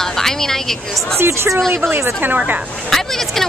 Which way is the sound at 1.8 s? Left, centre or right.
Right.